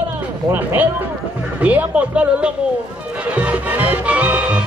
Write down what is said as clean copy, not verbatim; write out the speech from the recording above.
Forastero. Y a montar los lomos.